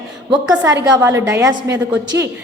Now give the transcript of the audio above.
ఒక్కసారిగా వాళ్ళు డయాస్ మీదకి వచ్చి.